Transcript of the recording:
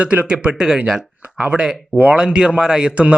ത്തിലൊക്കെ പെട്ടുകഴിഞ്ഞാൽ അവിടെ വോളണ്ടിയർമാരായി എത്തുന്ന.